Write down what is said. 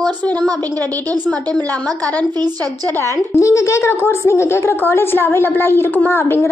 Course வேணுமா அப்படிங்கிற details மட்டும் இல்லாமல் current fees structure and நீங்கள் கேட்குற கோர்ஸ் நீங்கள் கேட்குற காலேஜில் அவைலபிளாக இருக்குமா அப்படிங்கிற.